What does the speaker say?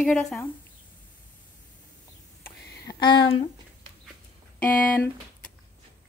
You hear that sound? And